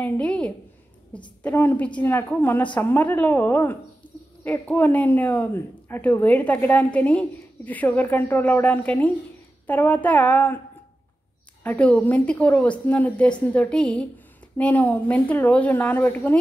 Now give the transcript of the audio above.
అండి. విచిత్రం అనిపించింది నాకు. మొన్న సమ్మర్లో ఎక్కువ నేను అటు వేడి తగ్గడానికని, ఇటు షుగర్ కంట్రోల్ అవ్వడానికని, తర్వాత అటు మెంతి కూర వస్తుందన్న ఉద్దేశంతో నేను మెంతులు రోజు నానబెట్టుకుని.